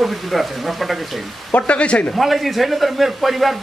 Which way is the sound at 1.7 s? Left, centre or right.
Left.